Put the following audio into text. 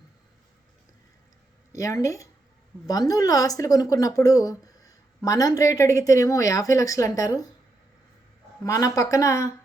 ఏమండి, బంధువుల్లో ఆస్తులు కొనుక్కున్నప్పుడు మనం రేట్ అడిగితేనేమో 50 లక్షలు అంటారు. మన పక్కన.